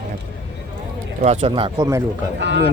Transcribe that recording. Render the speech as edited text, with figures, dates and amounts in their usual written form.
ครับ แต่ว่าส่วนมากโคมแม่ลูกก็